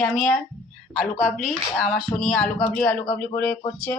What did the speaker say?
আমি আর আলু কাবলি, আমার সোনিয়া আলু কাবলি আলু কাবলি করে করছে।